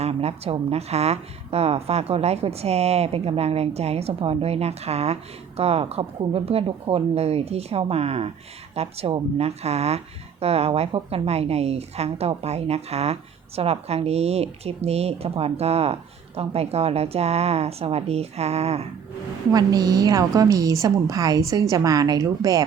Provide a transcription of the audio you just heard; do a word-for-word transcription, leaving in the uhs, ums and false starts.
ามรับชมนะคะ ก็ฝากกดไลค์กดแชร์เป็นกำลังแรงใจให้สมพรด้วยนะคะ ก็ขอบคุณเพื่อนๆทุกคนเลยที่เข้ามารับชมนะคะ ก็เอาไว้พบกันใหม่ในครั้งต่อไปนะคะสำหรับครั้งนี้คลิปนี้สมพรก็ต้องไปก่อนแล้วจ้า สวัสดีค่ะ วันนี้เราก็มีสมุนไพรซึ่งจะมาในรูปแบบ